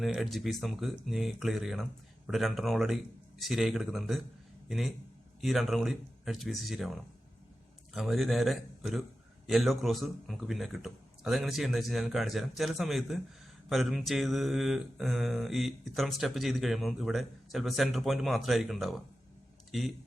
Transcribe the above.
Edge piece നമുക്ക് ഇനി clear ചെയ്യണം. ഇവിടെ രണ്ടെണ്ണം ഓൾറെഡി ശരിയായി കിടക്കുന്നുണ്ട്. ഇനി ഈ രണ്ടെണ്ണം കൂടി എഡ്ജ് പീസ് ശരിയാവണം. അവർ നേരെ ഒരു യെല്ലോ ക്രോസ് നമുക്ക് പിന്നെ കിട്ടും. അതെങ്ങനെ ചെയ്യണമെന്ന് വെച്ചാൽ ഞാൻ കാണിച്ചു തരാം. ചില സമയത്ത് പലരും ചെയ്ത് ഈ ഇത്തരം സ്റ്റെപ്പ് ചെയ്ത് കഴിയുമ്പോൾ ഇവിടെ ചിലപ്പോൾ സെൻറ്റർ പോയിന്റ് മാത്രമായിരിക്കും ഉണ്ടാവുക. ഈ